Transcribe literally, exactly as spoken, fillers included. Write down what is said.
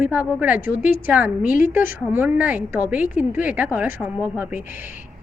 অভিভাবকরা যদি চান মিলিত সমন্বয়ে, তবেই কিন্তু এটা করা সম্ভব হবে।